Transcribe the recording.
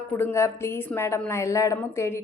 கொடுங்க please madam, நான் எல்லா இடமும் தேடி.